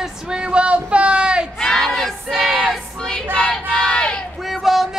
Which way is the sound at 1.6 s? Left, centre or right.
Centre.